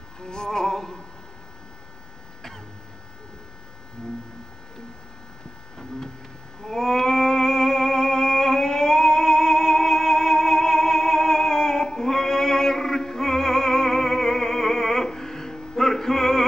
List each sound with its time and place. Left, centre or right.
0.2 s music: left
6.6 s music: centre